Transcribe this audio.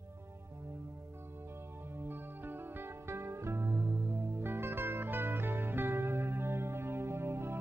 (no speech)